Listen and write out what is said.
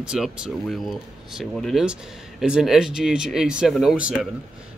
It's up, so we will see what it is. It's an SGHA 707.